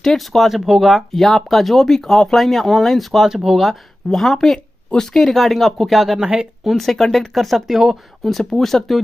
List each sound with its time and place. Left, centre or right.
0.0 s speech: centre
0.5 s speech: centre
3.3 s speech: centre
3.6 s speech: centre
6.1 s a woman's voice: right
6.7 s speech: centre